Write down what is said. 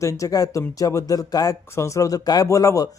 त्यांच्या काय तुमच्याबद्दल काय संसाराबद्दल काय बोलावं.